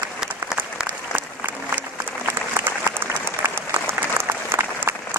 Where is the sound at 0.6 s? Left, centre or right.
Right.